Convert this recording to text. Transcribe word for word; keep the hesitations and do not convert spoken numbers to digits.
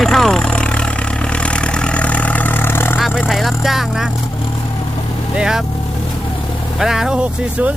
เข้า พาไปไถรับจ้างนะ นี่ครับ ขนาดหกสี่ศูนย์.